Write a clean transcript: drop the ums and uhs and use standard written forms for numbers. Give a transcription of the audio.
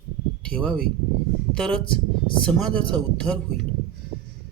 ठेवावे, तरच समाजाचा उद्धार होईल.